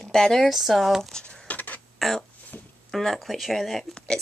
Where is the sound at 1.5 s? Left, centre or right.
Left.